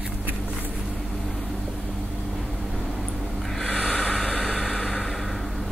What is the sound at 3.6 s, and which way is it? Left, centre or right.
Snort, centre.